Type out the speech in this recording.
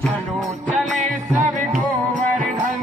चलो चले सब गोवर्धन।